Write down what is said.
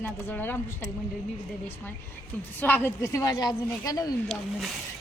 आता जवळ रामकृष्ण हरी मंडळी, मी विद्या देशमाने तुमचं स्वागत करते माझ्या अजून एका नवीन ब्लॉगमध्ये.